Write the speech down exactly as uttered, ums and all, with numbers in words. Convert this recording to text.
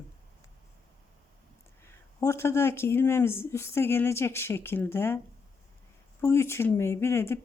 Ortadaki ilmeğimiz üste gelecek şekilde bu üç ilmeği bir edip.